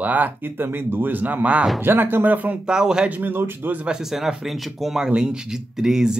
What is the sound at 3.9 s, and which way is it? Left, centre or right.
Speech, centre.